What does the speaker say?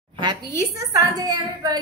Happy Easter Sunday, everybody.